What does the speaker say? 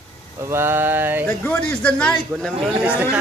Bye-bye. The good is the night. Good na.